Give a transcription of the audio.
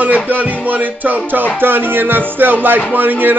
And Dunny, want it, talk, talk, Dunny, and I sell like money, and